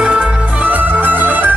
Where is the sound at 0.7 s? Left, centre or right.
Right.